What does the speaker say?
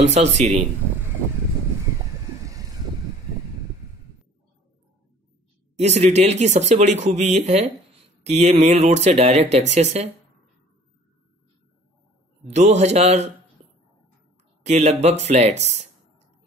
Bansal serene. इस retail की सबसे बड़ी खूबी ये है कि ये मेन रोड से डायरेक्ट एक्सेस है। 2000 के लगभग फ्लैट्स।